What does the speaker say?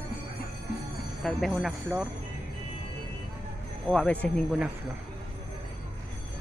Tal vez una flor o a veces ninguna flor.